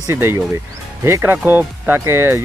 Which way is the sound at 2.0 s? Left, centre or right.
Right.